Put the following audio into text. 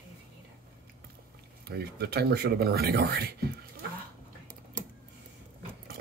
The timer should have been running already. Oh, okay.